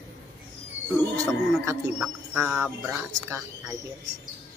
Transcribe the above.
Gusto ko nakatibak ka bra at saka high heels.